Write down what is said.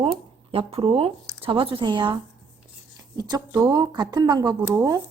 옆으로 접어주세요. 이쪽도 같은 방법으로.